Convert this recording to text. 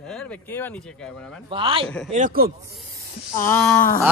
কে বানিয়েছে ক্যামেরাম্যান? ভাই এরকম।